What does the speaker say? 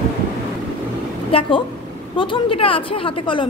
দেখো, প্রথম যেটা আছে হাতে কলমে।